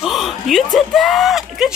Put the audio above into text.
You did that? Good.